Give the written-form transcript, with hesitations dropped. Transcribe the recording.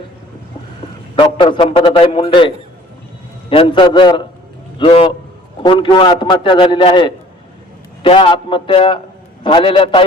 Doctor संपदाताई Munde यांचा जर जो खून किंवा आत्महत्या झालेली आहे, त्या आत्महत्या झालेल्या ताई.